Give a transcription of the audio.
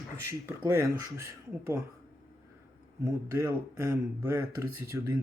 Тут ще й приклеєно щось. Опа. Модель MB31.